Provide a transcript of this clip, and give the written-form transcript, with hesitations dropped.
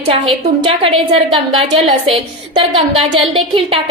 आहे. तुमच्याकडे जर गंगाजल असेल तर गंगाजल देखील टाकायचे.